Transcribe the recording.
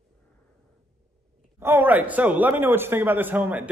All right, so let me know what you think about this home.